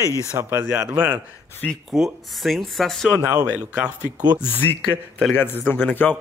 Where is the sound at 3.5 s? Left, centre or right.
Centre.